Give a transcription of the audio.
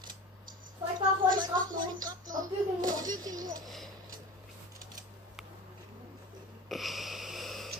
Får ikke bare hurtigt dræbt nogen og bygge en mur.